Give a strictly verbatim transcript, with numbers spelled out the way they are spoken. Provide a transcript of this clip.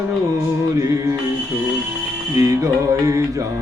রে তোর হৃদয়ে।